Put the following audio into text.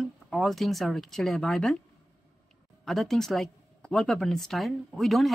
All things are actually available. Other things like wallpaper and style, we don't